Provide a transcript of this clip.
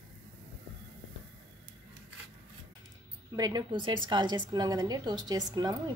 బ్రెడ్ను 2 sides call చేసుకున్నాం కదండి, toast చేసుకున్నాము.